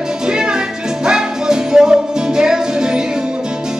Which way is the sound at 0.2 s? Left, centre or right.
Centre.